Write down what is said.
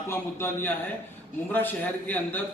मुद्दा लिया है। मुंब्रा शहर के अंदर।